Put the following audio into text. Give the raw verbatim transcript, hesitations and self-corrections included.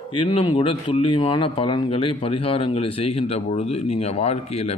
இன்னும் கூட துல்லியமான பலன்களை பரிகாரங்களை செய்கின்ற பொழுது நீங்கள் வாழ்க்கையில்.